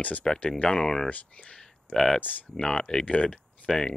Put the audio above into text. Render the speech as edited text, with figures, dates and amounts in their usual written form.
Unsuspecting gun owners. That's not a good thing.